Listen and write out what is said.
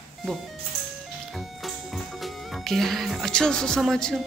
Bu. Gel açıl susam açıl.